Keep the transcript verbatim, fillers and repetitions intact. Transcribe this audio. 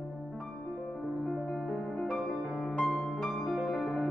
(no speech)